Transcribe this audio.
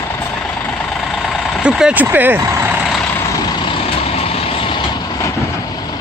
쭉 빼, 쭉 빼.